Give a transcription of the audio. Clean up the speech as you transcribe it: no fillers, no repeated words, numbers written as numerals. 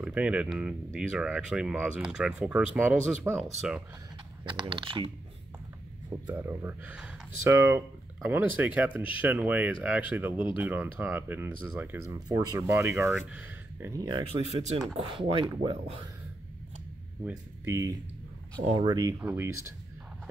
Painted, and these are actually Mazu's Dreadful Curse models as well. So we're going to cheat, flip that over. So I want to say Captain Shenwei is actually the little dude on top, and this is like his enforcer bodyguard, and he actually fits in quite well with the already released.